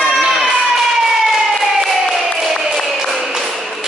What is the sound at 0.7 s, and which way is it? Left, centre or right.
Siren, centre.